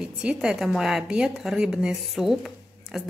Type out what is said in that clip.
Аппетита! Это мой обед, рыбный суп с